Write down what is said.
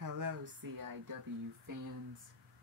Hello, CIW fans.